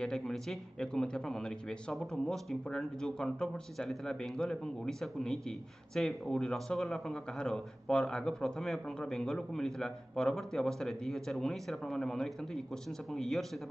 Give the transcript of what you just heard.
Tag ମିଳିଛି। ଏକୁ ମଧ୍ୟ ଆପଣ ମନେ ରଖିବେ। ସବୁଠୁ ମୋଷ୍ଟ ଇମ୍ପୋର୍ଟାଣ୍ଟ ଯେଉଁ କଣ୍ଟ୍ରୋଭର୍ସି ଚାଲିଥିଲା ବେଙ୍ଗଲ ଏବଂ ଓଡ଼ିଶାକୁ ନେଇକି, ସେ ରସଗୋଲା ଆପଣଙ୍କ କାହାର? ଆଗ ପ୍ରଥମେ ଆପଣଙ୍କର ବେଙ୍ଗଲକୁ ମିଳିଥିଲା। ପରବର୍ତ୍ତୀ ଅବସ୍ଥାରେ 2019ରେ ଆପଣମାନେ ମନେ ରଖିଥାନ୍ତୁ, ଏଇ କ୍ୱେଶ୍ଚିନ୍ସ ଆପଣଙ୍କ ଇୟର୍ ସହିତ।